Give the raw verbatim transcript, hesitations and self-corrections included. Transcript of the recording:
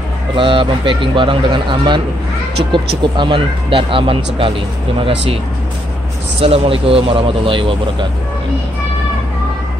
Telah mempacking barang dengan aman, cukup-cukup aman dan aman sekali. Terima kasih. Assalamualaikum warahmatullahi wabarakatuh.